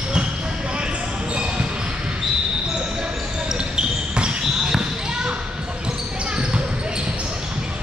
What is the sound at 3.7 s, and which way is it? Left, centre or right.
Basketball bounce, right.